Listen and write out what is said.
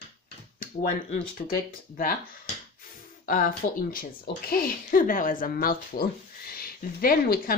1 inch to get the 4 inches. Okay, that was a mouthful. Then we come